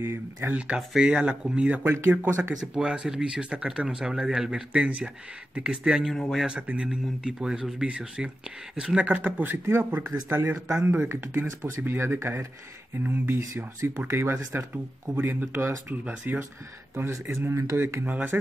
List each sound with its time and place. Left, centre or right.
0.0 s speech: right
1.9 s speech: right
2.5 s speech: centre
9.1 s speech: right
13.0 s speech: right
14.0 s speech: right
15.1 s speech: right
16.9 s speech: right
17.7 s speech: right